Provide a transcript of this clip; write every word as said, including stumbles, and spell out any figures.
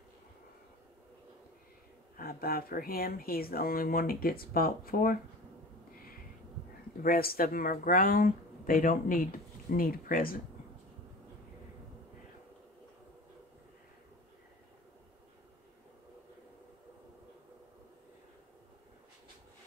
I buy for him. He's the only one that gets bought for. The rest of them are grown. They don't need, need a present.